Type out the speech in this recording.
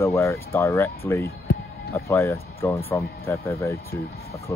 Where it's directly a player going from TPV to a club.